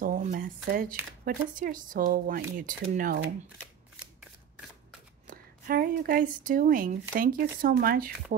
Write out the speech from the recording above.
Soul message. What does your soul want you to know? How are you guys doing? Thank you so much.